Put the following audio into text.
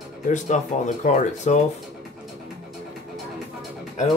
There's stuff on the card itself. I don't